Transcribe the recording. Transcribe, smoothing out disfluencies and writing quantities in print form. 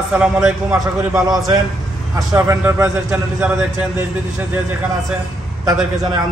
আসসালামু আলাইকুম, আশা করি ভালো আছেন। আশরাফ এন্টারপ্রাইজের চ্যানেলটি যারা দেখছেন, দেশ বিদেশে যে যেখানে আছেন তাদেরকে জানাই।